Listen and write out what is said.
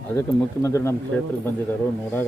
ಅದಕ್ಕೆ ಮುಖ್ಯಮಂತ್ರಿ ನಮ್ಮ ಕ್ಷೇತ್ರಕ್ಕೆ ಬಂದಿದ್ದರು. ನೂರಾರು.